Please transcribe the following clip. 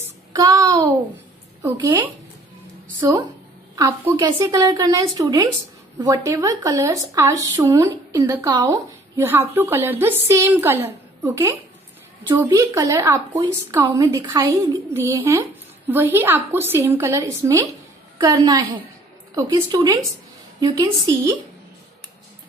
Cow. Okay, so आपको कैसे colour करना है students? Whatever colours are shown in the cow, you have to colour the same colour. Okay, जो भी colour आपको इस काउ में दिखाई दिए हैं वही आपको सेम कलर इसमें करना है। Okay students, you can see.